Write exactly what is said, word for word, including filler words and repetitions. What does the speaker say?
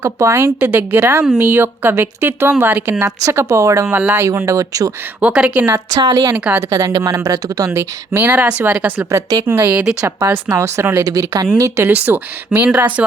ఒక పాయింట్ దగ్గర మీ యొక్క వ్యక్తిత్వం వారికి నచ్చకపోవడం వల్ల అయి ఉండవచ్చు. ఒకరికి నచ్చాలి అని కాదు కదండి మనం బ్రతుకుతుంది. మీనరాశి వారికి అసలు ప్రత్యేకంగా ఏది చెప్పాల్సిన అవసరం లేదు, వీరికి అన్నీ తెలుసు. మీనరాశి.